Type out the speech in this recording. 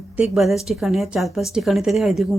प्रत्येक बऱ्याच ठिकाणी, 4-5 ठिकाणी तरी हळदी कुंकू.